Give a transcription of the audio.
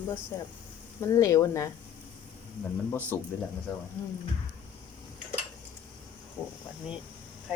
บ่แซ่บมันเหลวนะ เหมือนมันบ่สุกด้วยแหละไม่ใช่ว่า โอ้วันนี้